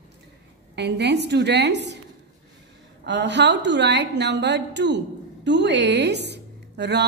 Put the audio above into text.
And then students, how to write number 2? 2 is R.